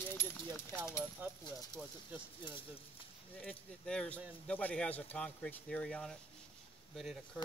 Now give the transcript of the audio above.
Created the Ocala uplift? Was it just, you know, the There's nobody has a concrete theory on it, but it occurred.